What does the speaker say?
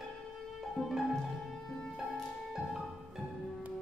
(no speech)